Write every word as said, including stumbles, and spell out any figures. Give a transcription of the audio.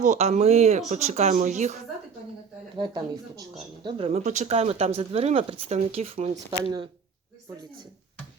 А ми почекаємо їх. Сказати, пані Наталя, Давай там їх почекаємо. Добре, ми почекаємо там за дверима представників муніципальної поліції.